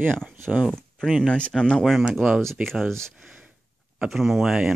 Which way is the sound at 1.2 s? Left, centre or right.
Centre.